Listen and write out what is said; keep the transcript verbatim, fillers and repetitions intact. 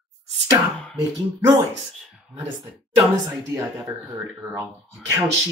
Stop making noise! That is the dumbest idea I've ever heard, Earl. You count sheep.